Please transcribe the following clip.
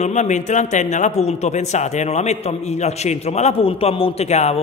Normalmente l'antenna la punto, pensate, non la metto al centro, ma la punto a monte cavo.